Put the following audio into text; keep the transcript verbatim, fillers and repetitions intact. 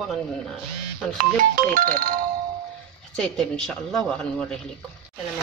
غنخليه حتى يطيب حتى يطيب ان شاء الله وغنوريه لكم. السلام.